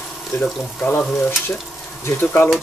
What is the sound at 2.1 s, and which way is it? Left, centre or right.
Speech, left.